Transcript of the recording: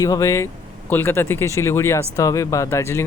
কীভাবে কলকাতা থেকে শিলিগুড়ি আসতে হবে বা দার্জিলিং।